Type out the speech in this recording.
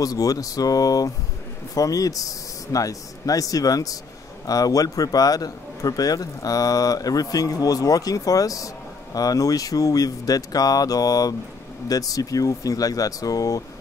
Was good. So for me, it's nice, nice event, well prepared. Everything was working for us. No issue with dead card or dead CPU, things like that. So.